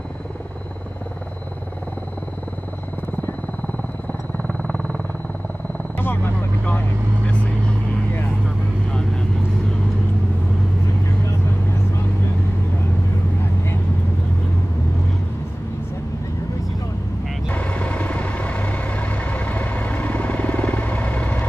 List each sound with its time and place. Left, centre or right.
4.1 s music: centre
5.9 s vehicle: left
17.5 s vehicle: centre